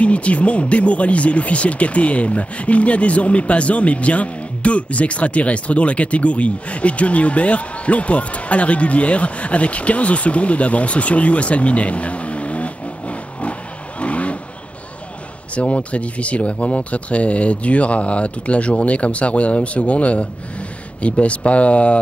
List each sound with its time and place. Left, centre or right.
0.0 s speech: left
15.5 s speech: left